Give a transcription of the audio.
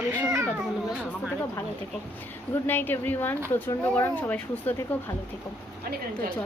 সঙ্গে। ততক্ষণ তোমরা সুস্থ থেকো, ভালো থেকো। Good night everyone. প্রচণ্ড গরম, সবাই সুস্থ থেকো, ভালো থেকো। তো।